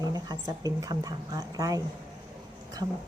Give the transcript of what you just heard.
นะคะ จะเป็นคำถามอะไรคำ